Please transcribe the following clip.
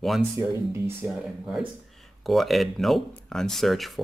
Once you're in DCIM, guys, go ahead now and search